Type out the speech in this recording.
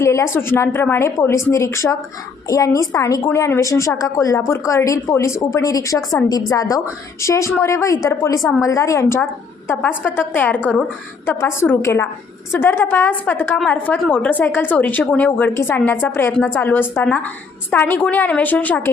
दिलेल्या सूचनांप्रमाणे पोलीस निरीक्षक यांनी स्थानिक गुन्हे अन्वेषण शाखा कोल्हापूर कडील पोलीस उपनिरीक्षक संदीप जाधव, शेष मोरे व इतर पोलीस अंमलदार यांच्या तपास पथक तयार करून तपास सुरू केला. सदर तपास पथकामार्फत मोटरसायकल चोरीचे गुन्हे उघडकीस आणण्याचा प्रयत्न चालू असताना स्थानिक गुन्हे अन्वेषण शाखे.